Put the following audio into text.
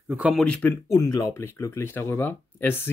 gekommen und ich bin unglaublich glücklich darüber. Es